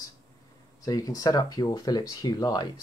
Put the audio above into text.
So you can set up your Philips Hue lights.